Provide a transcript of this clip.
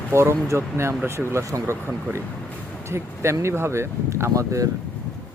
পরম যত্নে আমরা সেগুলো সংরক্ষণ করি। ঠিক তেমনিভাবে আমাদের।